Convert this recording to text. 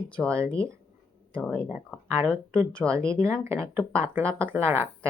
জল দিয়ে। তো এই দেখো আরও একটু জল দিয়ে দিলাম, কেন একটু পাতলা পাতলা রাখতে।